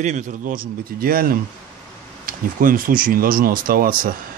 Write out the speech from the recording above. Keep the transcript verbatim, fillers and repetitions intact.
Периметр должен быть идеальным. Ни в коем случае не должно оставаться.